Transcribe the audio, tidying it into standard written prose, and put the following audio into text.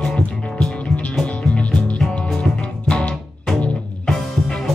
(no speech)